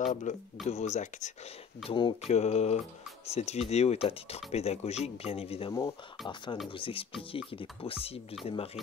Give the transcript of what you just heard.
De vos actes. Donc cette vidéo est à titre pédagogique bien évidemment, afin de vous expliquer qu'il est possible de démarrer.